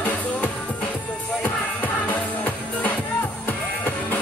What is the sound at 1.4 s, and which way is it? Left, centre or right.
Music, left.